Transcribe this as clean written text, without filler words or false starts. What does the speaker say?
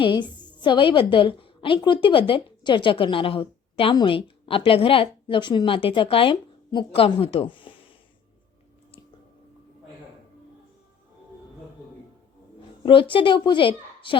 सवयीबद्दल आणि कृतीबद्दल चर्चा करणार आहोत. त्यामुळे आपल्या घरात लक्ष्मी मातेचा कायम मुक्काम होतो. रोजच्या देवपूजेत.